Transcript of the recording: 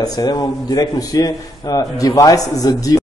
ама директно си е девайс за.